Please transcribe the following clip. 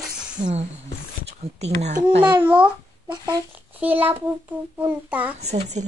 Tsaka tinapay. Tingnan mo, nasa sila pupunta. Saan sila?